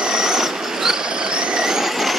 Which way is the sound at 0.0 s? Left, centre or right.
Centre.